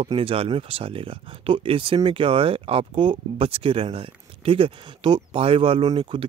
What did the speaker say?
अपने जाल में फंसा लेगा। तो ऐसे में क्या है, आपको बच के रहना है, ठीक है। तो पाई वालों ने खुद।